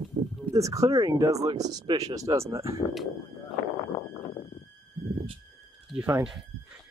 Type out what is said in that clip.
This clearing does look suspicious, doesn't it? Did you find?